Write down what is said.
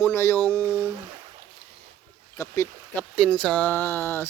Muna yung captain sa.